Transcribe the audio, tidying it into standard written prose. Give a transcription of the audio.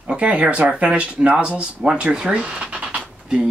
Okay, here's our finished nozzles. 1, 2, 3. The